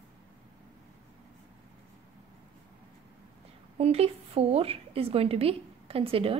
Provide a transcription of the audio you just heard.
Only 4 is going to be considered.